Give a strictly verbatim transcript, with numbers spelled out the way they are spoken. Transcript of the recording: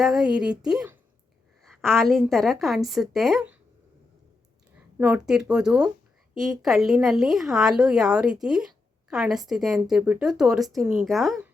ಈ ರೀತಿ ಹಾಲಿನ ಥರ ಕಾಣಿಸುತ್ತೆ. ನೋಡ್ತಿರ್ಬೋದು ಈ ಕಳ್ಳಿನಲ್ಲಿ ಹಾಲು ಯಾವ ರೀತಿ ಕಾಣಿಸ್ತಿದೆ ಅಂತೇಳ್ಬಿಟ್ಟು ತೋರಿಸ್ತೀನಿ ಈಗ.